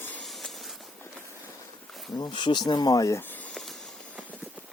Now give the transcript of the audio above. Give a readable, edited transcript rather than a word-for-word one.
Ну, щось немає.